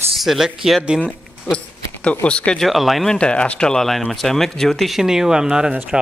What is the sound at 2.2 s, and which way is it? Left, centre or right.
Speech, left.